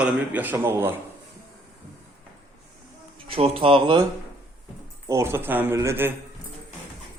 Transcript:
Yaşamaq olar. İki otaqlı, orta təmirlidir.